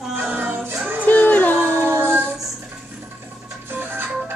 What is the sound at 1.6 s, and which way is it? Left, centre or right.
Child singing, right.